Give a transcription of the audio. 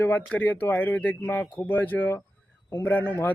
જો વાત કરીએ તો આયુર્વેદિકમાં ખૂબ જ ઉમરાનું મહત્વ.